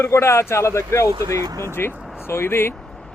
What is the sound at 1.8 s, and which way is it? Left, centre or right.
Speech, left.